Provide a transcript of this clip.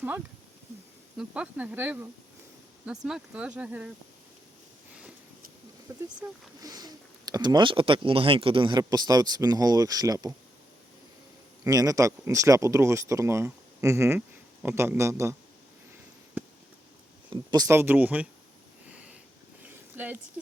Смак? Ну, пахне грибом. На смак теж гриб. От і все. От і все. А ти можеш отак легенько один гриб поставити собі на голову, як шляпу? Ні, не так, шляпу другою стороною. Угу. Отак, да. Постав другий. Бля, я тільки.